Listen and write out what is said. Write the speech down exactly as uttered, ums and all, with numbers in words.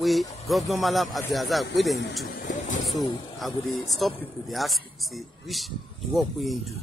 Wey Governor Mallam AbdulRazaq wey dem do. So I go dey stop people, dey ask people say which the work wey him do.